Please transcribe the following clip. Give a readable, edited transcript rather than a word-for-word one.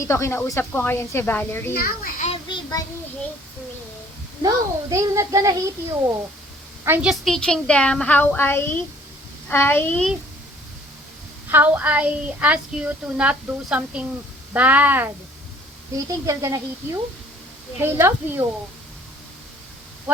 Dito, kinausap ko ngayon si Valerie. Now everybody hates me. No, they're not gonna hate you. I'm just teaching them how I ask you to not do something bad. Do you think they're gonna hate you? They love you.